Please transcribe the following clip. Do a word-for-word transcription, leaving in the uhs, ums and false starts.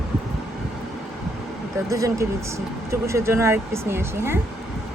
তো দুজনকে দিচ্ছি, টুকুসের জন্য আরেক পিস নিয়ে আসি। হ্যাঁ।